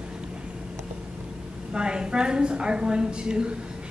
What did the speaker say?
My friends are going to.